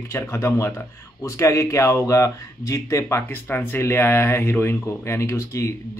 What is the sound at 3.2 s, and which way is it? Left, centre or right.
A man's voice, left.